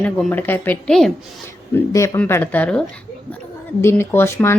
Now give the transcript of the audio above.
గుమ్మడికాయ పెట్టి దీపం పెడతారు. దీన్ని కూష్మాండ.